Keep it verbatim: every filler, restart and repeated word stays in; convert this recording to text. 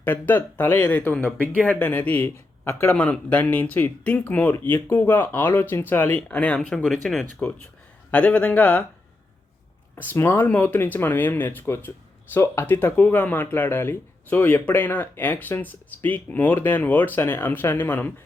పెద్ద తల ఏదైతే ఉందో, బిగ్ హెడ్ అనేది, అక్కడ మనం దాని నుంచి థింక్ మోర్, ఎక్కువగా ఆలోచించాలి అనే అంశం గురించి నేర్చుకోవచ్చు. అదేవిధంగా స్మాల్ మౌత్ నుంచి మనం ఏం నేర్చుకోవచ్చు? సో అతి తక్కువగా మాట్లాడాలి. సో ఎప్పుడైనా actions speak more than words అనే అంశాన్ని మనం.